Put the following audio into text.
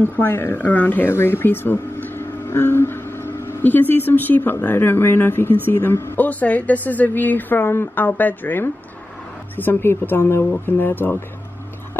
Quiet around here, really peaceful. You can see some sheep up there. I don't really know if you can see them. Also, this is a view from our bedroom. See some people down there walking their dog.